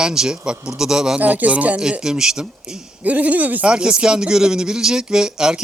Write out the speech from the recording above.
Bence bak burada da ben notlarımı Herkes kendi eklemiştim. Görevini mi bilsin? Herkes kendi görevini bilecek ve erkek